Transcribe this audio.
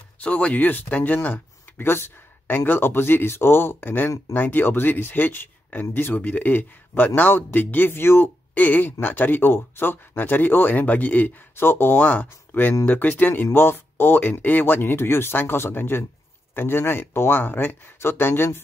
So what you use? Tangent lah. Because angle opposite is O, and then 90 opposite is H, and this will be the A. But now they give you A, nak cari O. So nak cari O and then bagi A. So O ah, when the question involve O and A, what you need to use? Sine, cos or tangent? Tangent, right? O ah, right? So tangent.